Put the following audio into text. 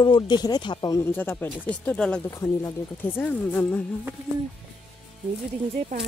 Road देखेरै थाहा पाउनुहुन्छ तपाईँहरूले, यस्तो डरलाग्दो खनी लगेको थिएछ। हिजोदेखि चाहिँ।